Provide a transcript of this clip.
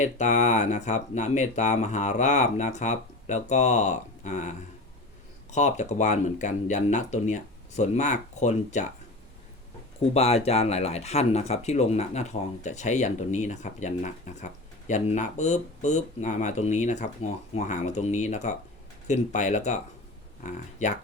ตตานะครับนะเมตตามหาราบนะครับ แล้วก็ ครอบจักรวาลเหมือนกันยันนะตัวเนี้ยส่วนมากคนจะ ครูบาอาจารย์หลาย ๆ ท่านนะครับ ที่ลงนะหน้าทองจะใช้ยันตัวนี้นะครับ ยันนะนะครับ ยันนะปึ๊บปึ๊บมาตรงนี้นะครับงอหางมาตรงนี้แล้วก็ขึ้นไปแล้วก็ อยาก